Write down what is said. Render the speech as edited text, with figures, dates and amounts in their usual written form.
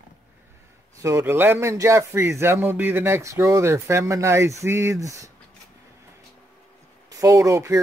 So the Lemon Jeffries, them will be the next grow. They're feminized seeds. Photoperiod.